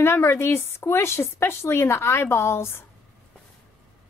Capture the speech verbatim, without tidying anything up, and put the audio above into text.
Remember, these squish, especially in the eyeballs.